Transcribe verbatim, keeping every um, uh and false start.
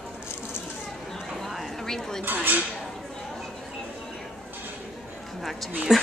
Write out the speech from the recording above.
A Wrinkle in Time. Come back to me.